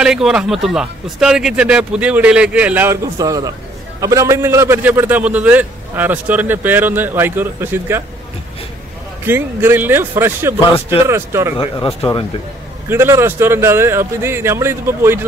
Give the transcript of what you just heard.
അലൈക്കും വറഹ്മത്തുള്ളാഹി. ഉസ്താദ് കിച്ചന്റെ പുതിയ വീഡിയോയിലേക്ക് എല്ലാവർക്കും സ്വാഗതം. അപ്പൊ നമ്മൾ നിങ്ങളെ പരിചയപ്പെടുത്താൻ പോകുന്നത് ആ റെസ്റ്റോറന്റിന്റെ പേരൊന്ന് വായിക്കൂർ Rasheed ഖാ. King grill fresh broasted restaurant. കിടല restaurant അത്. അപ്പൊ ഇത് നമ്മളിതിപ്പോ പോയിട്ടുള്ള